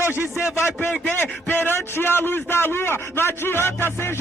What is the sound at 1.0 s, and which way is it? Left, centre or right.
A man's voice, left.